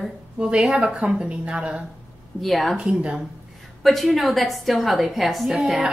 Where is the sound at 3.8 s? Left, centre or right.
Centre.